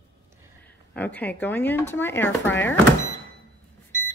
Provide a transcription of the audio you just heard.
Okay, going into my air fryer.